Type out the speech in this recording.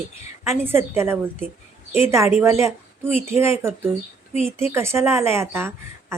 आणि सत्याला बोलते, ए दाढीवाल्या, तू इथे काय करतोय? तू इथे कशाला आलाय आता?